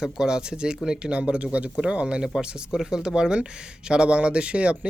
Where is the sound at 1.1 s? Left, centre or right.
Right.